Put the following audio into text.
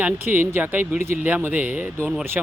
आणखीन ज्या काही बीड जिल्ह्यामध्ये 2 वर्षा.